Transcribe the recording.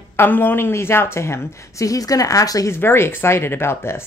I'm loaning these out to him. So he's going to actually, he's very excited about this.